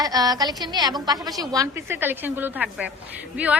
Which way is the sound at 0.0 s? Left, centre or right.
Centre.